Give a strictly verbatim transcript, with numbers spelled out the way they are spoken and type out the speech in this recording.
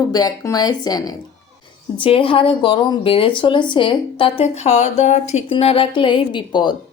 Back my channel. যে হারে গরম বেড়ে চলেছে, তাতে খাওয়া দাওয়া ঠিক না রাখলেই বিপদ।